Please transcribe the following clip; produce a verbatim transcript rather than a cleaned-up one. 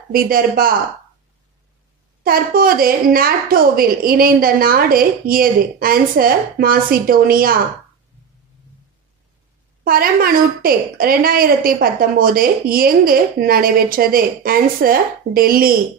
விதர்பா. தற்போது நாட்டோவில் இணைந்த நாடு எது? Answer Macedonia. பரமனு டெக் ரெண்டாயிரத்தி பத்தொம்போது எங்கு நடைபெற்றது? ஆன்சர் டெல்லி.